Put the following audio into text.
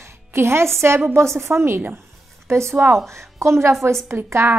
que recebe o Bolsa Família. Pessoal, como já foi explicado,